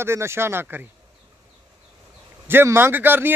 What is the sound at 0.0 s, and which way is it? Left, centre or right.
Speech, right.